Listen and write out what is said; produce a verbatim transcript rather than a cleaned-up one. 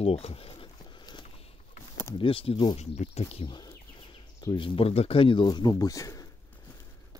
Плохо. Лес не должен быть таким. То есть бардака не должно быть.